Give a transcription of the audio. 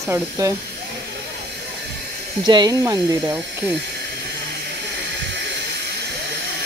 चढतोय. जैन मंदिर आहे. ओके.